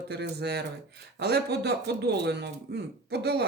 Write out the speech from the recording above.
Резерви. Але подолано, подолали.